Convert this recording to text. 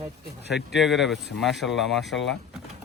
60 টাকা করে বেচছে। মাশাল্লাহ মাশাল্লাহ।